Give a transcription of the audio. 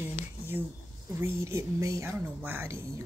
You read it may, I don't know why I didn't use.